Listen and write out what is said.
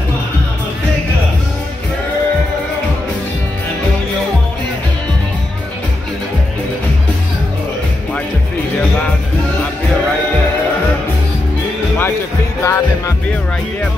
Watch your feet there, Bob. My beer right there. Watch your feet, Bob, and my beer right there.